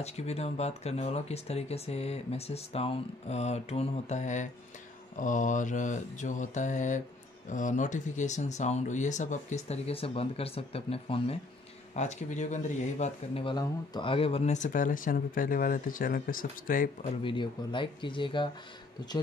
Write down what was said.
आज की वीडियो में बात करने वाला हूँ किस तरीके से मैसेज टोन होता है और जो होता है नोटिफिकेशन साउंड, ये सब आप किस तरीके से बंद कर सकते हैं अपने फ़ोन में। आज के वीडियो के अंदर यही बात करने वाला हूँ। तो आगे बढ़ने से पहले चैनल पर पहले वाले तो चैनल को सब्सक्राइब और वीडियो को लाइक कीजिएगा। तो चलिए।